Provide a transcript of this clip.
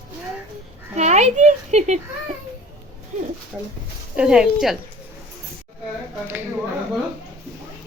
High দি। তো যাই হোক, চল।